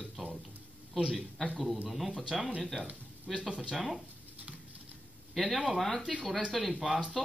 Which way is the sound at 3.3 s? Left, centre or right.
Right.